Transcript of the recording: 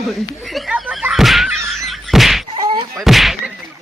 ભાઈ.